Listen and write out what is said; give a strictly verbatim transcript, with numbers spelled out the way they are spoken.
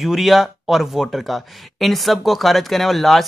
Urea और water का, इन सब को खारिज करने और लार्ज।